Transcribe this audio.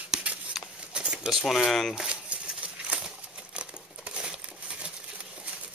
This one in.